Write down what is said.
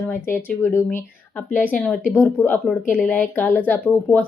बनवायचं याचे व्हिडिओ मी आपल्या चॅनलवरती भरपूर अपलोड केलेले आहे. कालच आपण उपवास.